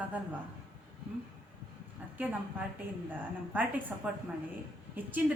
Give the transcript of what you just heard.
ಆಗಲ್ವಾ? ಅದಕ್ಕೆ ನಮ್ಮ ಪಾರ್ಟಿಯಿಂದ, ನಮ್ಮ ಪಾರ್ಟಿಗೆ ಸಪೋರ್ಟ್ ಮಾಡಿ ಹೆಚ್ಚಿನ.